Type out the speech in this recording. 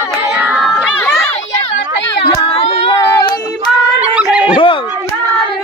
यार है ईमान मेरा।